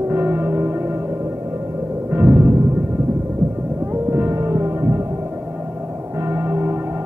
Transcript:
(no speech)